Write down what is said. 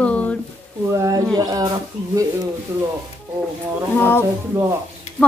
Wah, ya arep dhuwit yo delok. Oh, ngorok aja delok.